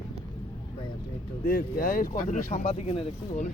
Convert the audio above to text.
ভাই আপনি একটু দেখ এই কতটুকু সাংবাদিক এনে দেখছিস।